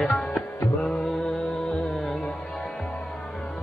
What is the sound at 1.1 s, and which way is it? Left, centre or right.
Music, centre.